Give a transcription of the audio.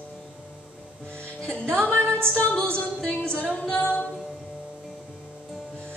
And now my heart stumbles on things I don't know.